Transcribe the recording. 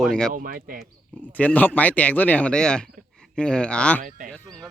นี่ครับ เอาไม้แตก เสียนท็อปไม้แตกตัวเนี่ยมันได้อะเอออ่ะ ไม้แตก